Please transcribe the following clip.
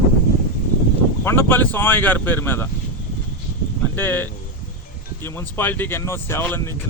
కొండపల్లి స్వామయ్య గారి పేరు మీద, అంటే ఈ మున్సిపాలిటీకి ఎన్నో సేవలు అందించిన.